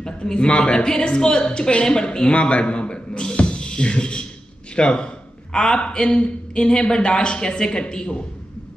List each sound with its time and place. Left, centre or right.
0.0 s a woman's voice: left